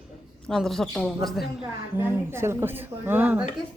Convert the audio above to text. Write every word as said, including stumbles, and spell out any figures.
అందరు చుట్టాలు అందరు చిలక.